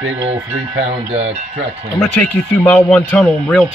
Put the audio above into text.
Big old 3-pound track cleaner. I'm going to take you through mile 1 tunnel in real